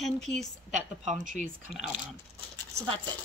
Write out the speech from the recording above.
Piece that the palm trees come out on. So that's it.